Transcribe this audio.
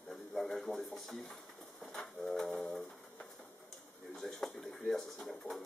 L'engagement défensif. Il y a eu des actions spectaculaires, ça c'est bien pour le